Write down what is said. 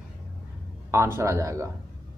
Answer आ जाएगा।